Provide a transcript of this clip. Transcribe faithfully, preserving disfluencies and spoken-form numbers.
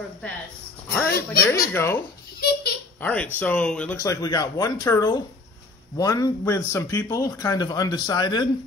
Best. All right, there you go. All right, so it looks like we got one turtle, one with some people, kind of undecided.